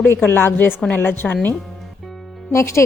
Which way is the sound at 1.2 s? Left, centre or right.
Left.